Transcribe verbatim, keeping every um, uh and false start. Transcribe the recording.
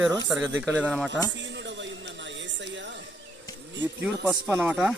సరిగ్గా దిక్కలేదన్నమాట. ఇది ప్యూర్ పసుపు అన్నమాట.